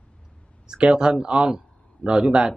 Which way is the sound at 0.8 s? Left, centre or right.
Right.